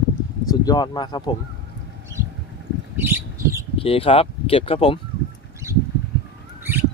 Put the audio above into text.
สุดยอดมากครับผม โอเคครับ เก็บครับผม